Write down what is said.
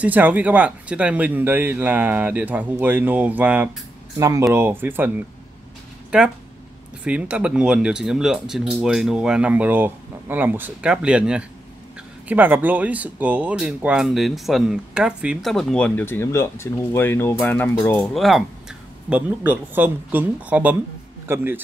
Xin chào quý vị các bạn, trên tay mình đây là điện thoại Huawei Nova 5 Pro với phần cáp phím tắt bật nguồn điều chỉnh âm lượng trên Huawei Nova 5 Pro. Nó là một sợi cáp liền nha. Khi bạn gặp lỗi sự cố liên quan đến phần cáp phím tắt bật nguồn điều chỉnh âm lượng trên Huawei Nova 5 Pro, lỗi hỏng, bấm lúc được lúc không, cứng, khó bấm, cầm điện.